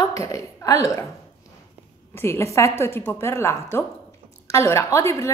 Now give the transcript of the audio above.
Ok, allora, sì, l'effetto è tipo perlato. Allora, ho dei